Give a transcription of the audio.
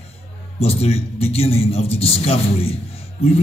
Was the beginning of the discovery. We